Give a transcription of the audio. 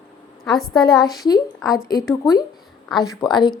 আজ তাহলে আসি, আজ এটুকুই, আসবো আরেক।